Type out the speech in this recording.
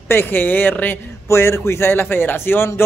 PGR, Poder Judicial de la Federación. Yo